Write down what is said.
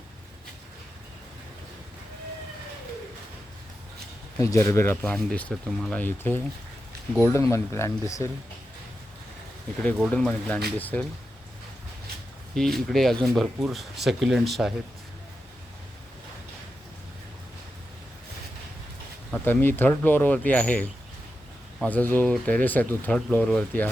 हे gerbera plant दिसतं तुम्हाला. इथे golden मनी plant दिसेल, इकडे golden मनी plant दिसेल. ही इकडे अजून भरपूर सक्युलंट्स आहेत. आता मी थर्ड फ्लोअरवरती आहे. माझा जो टेरेस आहे तो थर्ड फ्लोअरवरती आहे.